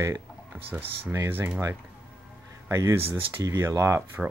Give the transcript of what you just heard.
It's just amazing. Like, I use this TV a lot for